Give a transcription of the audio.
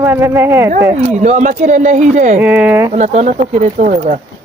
Manenehete. No makĩnenehire. Ona twana tũkĩrĩ twega.